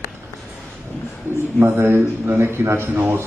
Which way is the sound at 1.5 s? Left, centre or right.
Right.